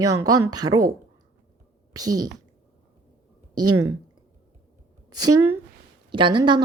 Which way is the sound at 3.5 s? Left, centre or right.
Right.